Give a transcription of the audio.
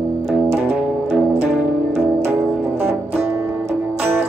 (no speech)